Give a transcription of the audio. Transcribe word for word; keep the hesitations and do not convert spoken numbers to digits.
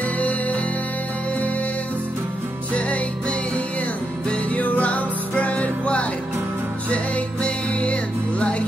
Take me in with your arms spread wide. Take me in like.